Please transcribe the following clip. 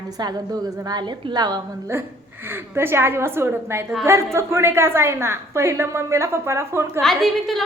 आणि सागर दोघ जण आलेत, लावा म्हणलं. तसे अजिबात सोडत नाही. तर घरचं कोणी का जाईना, पहिलं मम्मीला पप्पाला फोन कर. आधी मी तुला.